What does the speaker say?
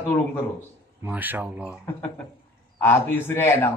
Tulung terus. Masya Allah. Ah, tu istri enang.